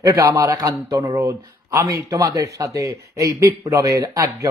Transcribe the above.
এটা আমার একান্ত অনুরোধ। আমি তোমাদের সাথে এই বিপ্লবের একজন।